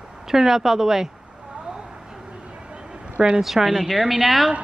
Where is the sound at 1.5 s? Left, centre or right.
Right.